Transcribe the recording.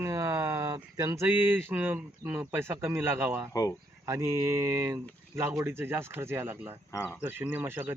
त्यांचाही पैसा कमी लागावा आणि लागवडीचा जास्त खर्च यायला लागला. जर शून्य मशागत.